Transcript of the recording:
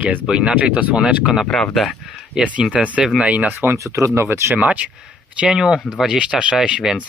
Jest, bo inaczej to słoneczko naprawdę jest intensywne i na słońcu trudno wytrzymać. W cieniu 26, więc.